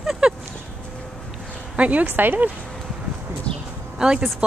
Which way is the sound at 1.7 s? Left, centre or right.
Right.